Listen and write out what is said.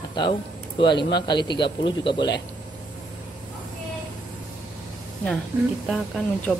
Atau 25 kali 30 juga boleh. Nah, kita akan mencoba.